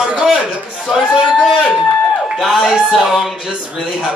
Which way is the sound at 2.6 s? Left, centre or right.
Centre.